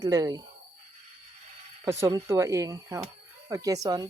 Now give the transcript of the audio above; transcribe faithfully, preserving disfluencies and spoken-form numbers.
เลย ผสมตัวเองเอาเอาเกสร